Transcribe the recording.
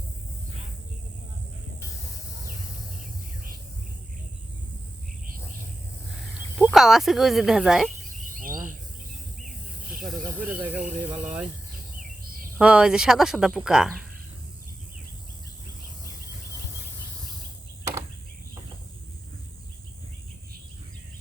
পোকাও আছে গো, যে দেখা যায়। হ্যাঁ, পোকা টোকা পড়ে জায়গা উড়ে ভালো হয়। হয়, যে সাদা সাদা পোকা।